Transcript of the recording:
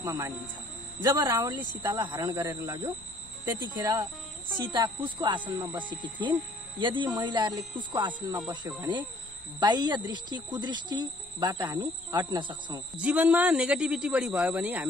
मानिन्छ। जब रावणले सीतालाई हरण गरेर लग्यो त्यतिखेर सीता कुशको आसनमा बसेकी थिइन्। यदि महिलाहरूले कुशको आसनमा बस्यो भने बाह्य दृष्टि कुदृष्टिबाट हामी हट्न सक्छौँ। जीवनमा नेगेटिभिटी बढी भयो भने।